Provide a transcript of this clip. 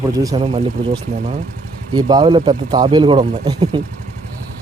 ఇప్పుడు చూశాను, మళ్ళీ ఇప్పుడు చూస్తున్నాను. ఈ బావిలో పెద్ద తాబేలు కూడా ఉంది.